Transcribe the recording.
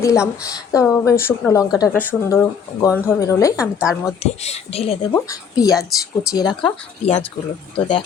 দিলাম। তো বেশ শুকনো লঙ্কাটা একটা সুন্দর গন্ধ বেরোলেই আমি তার মধ্যে ঢেলে দেবো পেঁয়াজ, কুচিয়ে রাখা পেঁয়াজগুলো। তো।